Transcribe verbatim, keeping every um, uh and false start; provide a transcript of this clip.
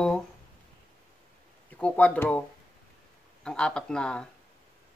Ikukwadro ang apat na.